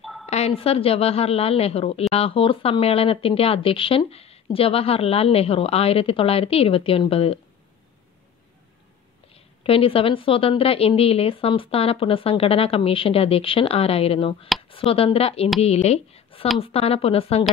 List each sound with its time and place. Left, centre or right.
0.0 s a sound: centre
0.3 s a woman's voice: left
9.3 s a woman's voice: left